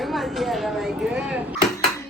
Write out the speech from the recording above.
माझी याला बाई ग.